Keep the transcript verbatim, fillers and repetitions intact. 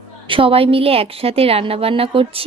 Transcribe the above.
সবাই মিলে একসাথে রান্নাবান্না করছি।